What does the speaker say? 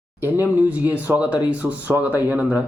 NM ನ್ಯೂಸ್ಗೆ ಸ್ವಾಗತ ರೀ, ಸುಸ್ವಾಗತ. ಏನಂದ್ರೆ.